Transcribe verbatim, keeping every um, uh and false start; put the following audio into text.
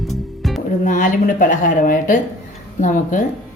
ഒരു നാല് മണി പലഹാരമായിട്ട് നമുക്ക്.